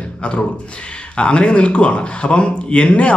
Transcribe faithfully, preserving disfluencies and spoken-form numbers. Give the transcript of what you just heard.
അത്രേ ഉള്ളൂ. അങ്ങനെ നിൽക്കുവാണ്. അപ്പം എന്നെ.